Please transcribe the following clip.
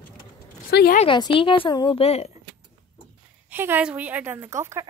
So yeah, guys, see you guys in a little bit. Hey guys, we are done the golf cart.